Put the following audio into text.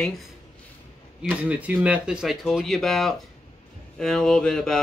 Using the two methods I told you about, and then a little bit about.